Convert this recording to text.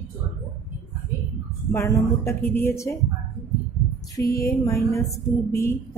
12 নম্বরটা কি দিয়েছে? 3a minus 2b।